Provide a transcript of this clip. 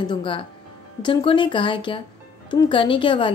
दूंगा। जुनको ने कहा, क्या तुम करने क्या वाले?